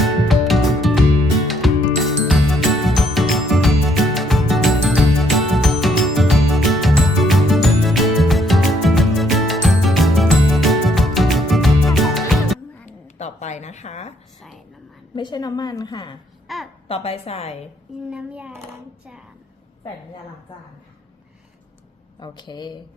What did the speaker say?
น้ำมัน ต่อไปนะคะ ใส่น้ำมัน ไม่ใช่น้ำมันค่ะ เออ ต่อไปใส่ น้ำยาล้างจาน ใส่น้ำยาล้างจานค่ะ โอเค